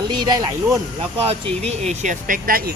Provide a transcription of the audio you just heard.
ได้หลายรุ่น แล้วก็ GV Asia Spec ได้อีก